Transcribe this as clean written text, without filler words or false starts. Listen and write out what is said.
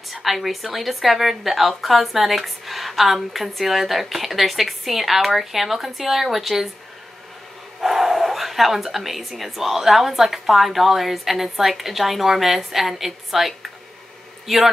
I recently discovered the e.l.f. Cosmetics concealer, their 16-hour camo concealer, which is, that one's amazing as well. That one's like $5 and it's like ginormous, and it's like, you don't